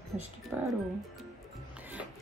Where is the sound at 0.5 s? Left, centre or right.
Centre.